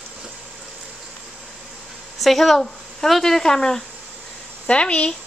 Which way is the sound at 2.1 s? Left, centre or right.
Centre.